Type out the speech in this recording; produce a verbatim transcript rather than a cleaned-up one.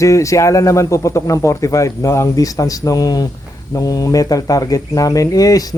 Si, si Alan naman puputok ng forty-five, no? Ang distance nung nung metal target namin is